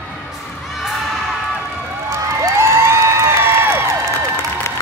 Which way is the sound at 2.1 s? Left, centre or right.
Right.